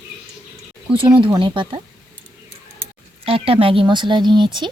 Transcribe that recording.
কুচনো ধনে পাতা, একটা ম্যাগি মশলা নিয়েছি।